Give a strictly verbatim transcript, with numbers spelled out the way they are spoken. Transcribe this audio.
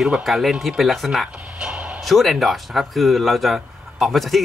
รูปแบบการเล่นที่เป็นลักษณะ shoot and dodge นะครับ คือเราจะออกมาจากที่